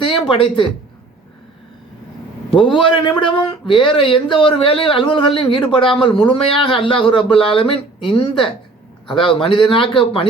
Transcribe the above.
படைத்து ஒவ்வொரு நிமிடமும் வேறு எந்த ஒரு வேலை அலுவல்களிலும் ஈடுபடாமல் முழுமையாக அல்லாஹு ரப்புல் ஆலமீன் இந்த, அதாவது மனிதனாக.